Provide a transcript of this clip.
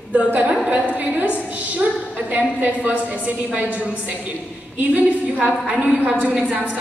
The current 12th graders should attempt their first SAT by June 2nd. Even if you have, I know you have June exams.